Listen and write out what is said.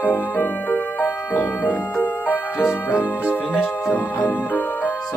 Alright, this rack is finished, so.